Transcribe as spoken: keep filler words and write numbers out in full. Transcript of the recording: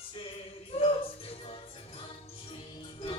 City house, there was a country.